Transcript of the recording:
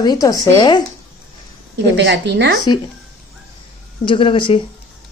Huevitos, ¿eh? ¿Y de pegatina? Sí. Yo creo que sí.